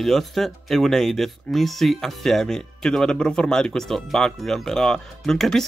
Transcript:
Helios e un Hades messi assieme, che dovrebbero formare questo Bakugan, però non capisco.